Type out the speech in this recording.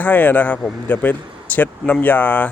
ให้นะครับผมเดี๋ยวไปเช็ดน้ำยา